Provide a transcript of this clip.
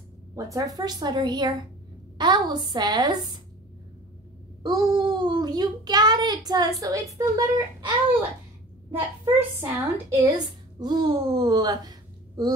What's our first letter here? L says, ooh, you got it. So it's the letter L. That first sound is L.